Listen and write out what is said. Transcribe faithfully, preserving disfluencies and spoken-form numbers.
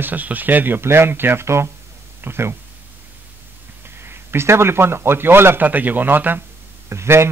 Στο σχέδιο πλέον και αυτό του Θεού. Πιστεύω λοιπόν ότι όλα αυτά τα γεγονότα δεν